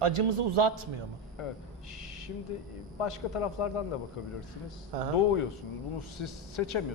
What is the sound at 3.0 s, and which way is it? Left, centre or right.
Speech, left.